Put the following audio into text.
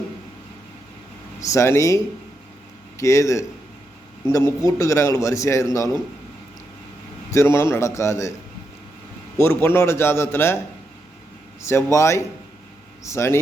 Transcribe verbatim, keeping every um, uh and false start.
சனி, கேது இந்த முக்கூட்டு கிரகங்கள் வரிசையாக இருந்தாலும் திருமணம் நடக்காது. ஒரு பொண்ணோட ஜாதகத்தில் செவ்வாய், சனி.